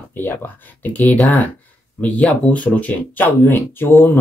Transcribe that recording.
ပြရပါ။ တကယ်တမ်း မရပ်ဘူးဆိုလို့ရှိရင် ကြောက်ရွံ့ကျိုး